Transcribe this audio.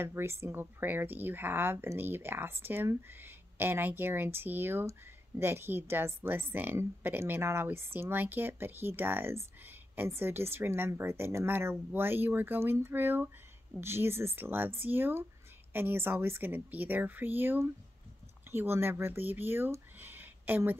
Every single prayer that you have and that you've asked him. And I guarantee you that he does listen, but it may not always seem like it, but he does. And so just remember that no matter what you are going through, Jesus loves you and he's always going to be there for you. He will never leave you. And with